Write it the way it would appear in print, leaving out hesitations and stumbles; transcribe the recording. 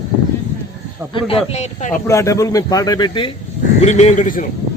అప్పుడు ఆ డబ్బులు మేము పాట పెట్టి గుడి మేము కట్టించినాం.